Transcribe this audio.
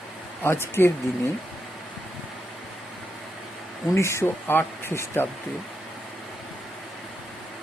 আজকের দিনে 1908 খ্রিস্টাব্দে।